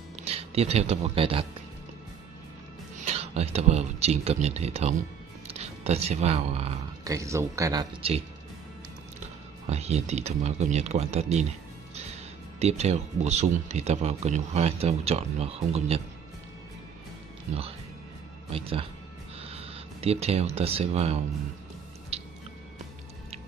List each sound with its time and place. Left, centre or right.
0.1 s speech: right
3.1 s speech: right
7.1 s speech: centre
9.7 s speech: right
18.5 s speech: centre
22.1 s a sound: right